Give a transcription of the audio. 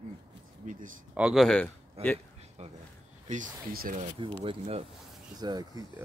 Read this. Oh, go ahead. Yeah. Okay. He said people waking up. It's